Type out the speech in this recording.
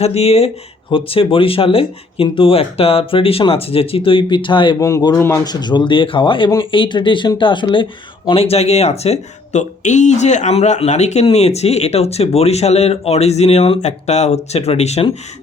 দিয়ে হচ্ছে বরিশালে কিন্তু একটা ট্রেডিশন আছে যে চিতই পিঠা এবং গরুর মাংস ঝোল দিয়ে খাওয়া, এবং এই ট্রেডিশনটা আসলে অনেক জায়গায় আছে। তো এই যে আমরা নারিকেল নিয়েছি, এটা হচ্ছে বরিশালের অরিজিনাল একটা হচ্ছে ট্রেডিশন।